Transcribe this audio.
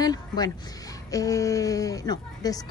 Bueno, no,